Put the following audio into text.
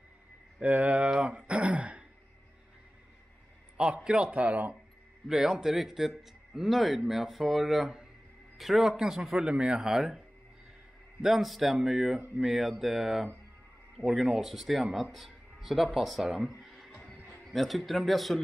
Akrat här blev jag inte riktigt nöjd med, för kröken som följde med här, den stämmer ju med originalsystemet. Så där passar den. Men jag tyckte den blev så